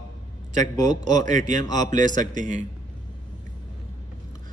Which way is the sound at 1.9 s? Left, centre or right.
Right.